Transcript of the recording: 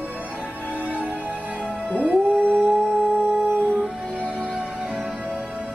Ooh.